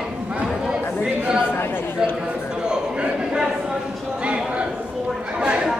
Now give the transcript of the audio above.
I bet you she's sad that you didn't kiss her.